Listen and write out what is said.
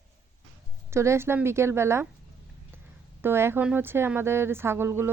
চলে আসলাম বিকেলবেলা। তো এখন হচ্ছে আমাদের ছাগলগুলো।